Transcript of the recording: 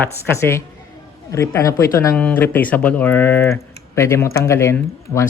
Kasi ano po ito ng replaceable or pwede mong tanggalin once.